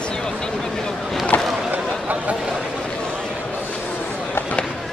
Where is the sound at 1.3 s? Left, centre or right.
Left.